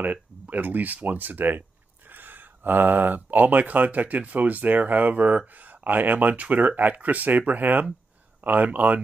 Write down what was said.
it at least once a day. All my contact info is there. However, I am on Twitter @chrisabraham. I'm on